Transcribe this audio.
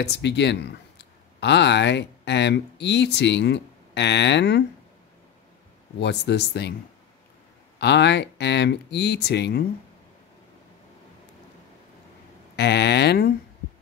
Let's begin. I am eating an... What's this thing? I am eating an...